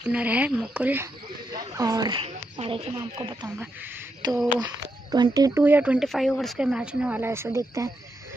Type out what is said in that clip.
Opener है मुकुल और के मैं आपको बताऊंगा। तो 22 या 25 ओवर्स के मैच होने वाला है, ऐसा देखते हैं।